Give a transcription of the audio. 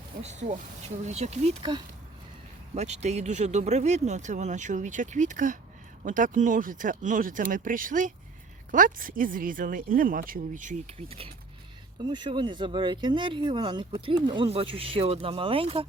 Ось о, чоловіча квітка. Бачите, її дуже добре видно. Це вона чоловіча квітка. Отак ножицями прийшли, клац і зрізали. І нема чоловічої квітки. Тому що вони забирають енергію, вона не потрібна. Он бачу ще одна маленька.